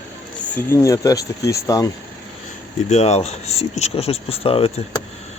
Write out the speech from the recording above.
Сидіння теж такий стан ідеал. Сіточка щось поставити.